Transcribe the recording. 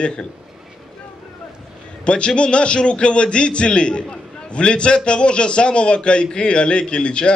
Поехали. Почему наши руководители в лице того же самого Кайкы Олега Ильича